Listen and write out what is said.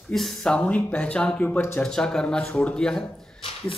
इस सामूहिक पहचान के ऊपर चर्चा करना छोड़ दिया है। इस।